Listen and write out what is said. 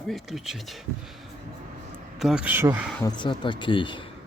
Виключить. Так що оце такий.